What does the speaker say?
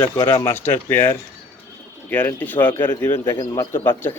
করা master pair guarantee সহকারে দিবেন। দেখেন মাত্র বাচ্চা।